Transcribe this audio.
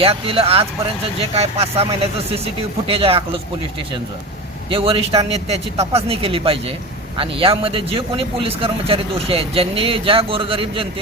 यातील आजपर्यंत जे काय 5-6 महिन्याचं CCTV footage आहे अकलूज पोलीस स्टेशनचं, ते वरिष्ठांनी त्याची तपासणी केली पाहिजे आणि यामध्ये जे कोणी पोलीस कर्मचारी दोषी आहेत, ज्यांनी ज्या गोरगरीब जनते.